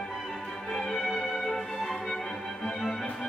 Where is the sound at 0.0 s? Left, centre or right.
Centre.